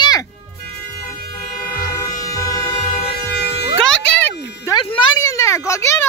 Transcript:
Here. Go get it. There's money in there. Go get